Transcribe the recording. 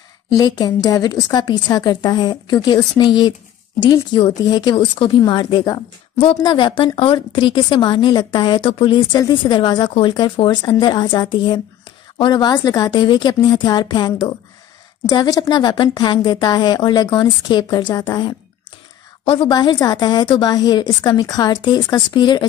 लेकिन डेविड उसका पीछा करता है क्योंकि उसने ये डील की होती है कि वो उसको भी मार देगा। वो अपना वेपन और तरीके से मारने लगता है तो पुलिस जल्दी से दरवाज़ा खोलकर फोर्स अंदर आ जाती है और आवाज़ लगाते हुए कि अपने हथियार फेंक दो। डेविड अपना वेपन फेंक देता है और लेगोन एस्केप कर जाता है और वो बाहर जाता है तो बाहर इसका मिखार्थे, इसका सुपीरियर।